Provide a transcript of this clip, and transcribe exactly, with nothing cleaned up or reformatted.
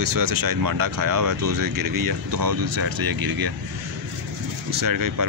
इस वजह से शायद मांडा खाया हुआ है तो उसे गिर गई है। तो हाँ, दूसरी साइड से ये गिर गया, उस साइड का भी पर।